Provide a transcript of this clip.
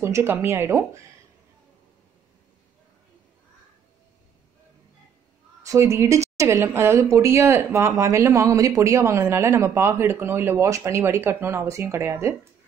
கொஞ்சம் கம்மியாயிடும். ஸோ இது இடித்த வெல்லம், அதாவது பொடியாக வெல்லம் வாங்கும் போதே பொடியாக வாங்கினதுனால நம்ம பாகு எடுக்கணும் இல்லை வாஷ் பண்ணி வடிகட்டணும்னு அவசியம் கிடையாது.